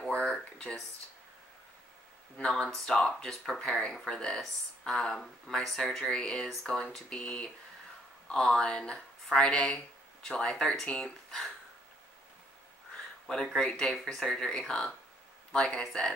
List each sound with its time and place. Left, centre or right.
2.3 s speech: centre
13.6 s speech: centre